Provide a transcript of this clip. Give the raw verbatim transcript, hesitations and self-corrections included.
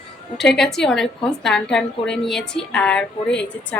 উঠে গেছি অনেকক্ষণ, স্নান টান করে নিয়েছি, আর করে এই যে চা।